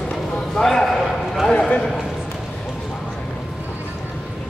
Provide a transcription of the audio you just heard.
Side out. Side out.